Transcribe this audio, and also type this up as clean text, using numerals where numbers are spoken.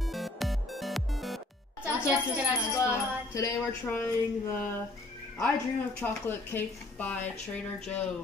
What's up, Squad? Today we're trying the I Dream of Chocolate Cake by Trader Joe's.